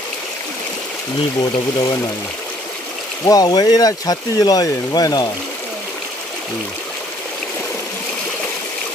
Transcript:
လံဘိဒီပုၢ်ဒီဝဲၢ်နီၤ, ပှၤဝဲအ့ၣ်ဒၣ်ဆါတံၢ်လီၤအံၤ ဝဲနီၤ.